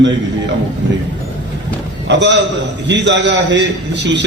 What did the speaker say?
नाही दिली, अमुक नाही. आता ही जागा आहे ही शिवसेना.